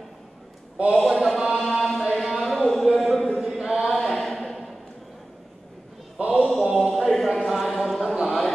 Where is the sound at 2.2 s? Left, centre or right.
Centre.